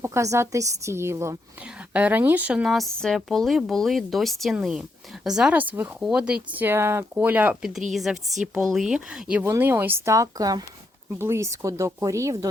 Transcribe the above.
Показати стіло. Раніше в нас поли були до стіни. Зараз виходить, Коля підрізав ці поли, і вони ось так близько до корів, до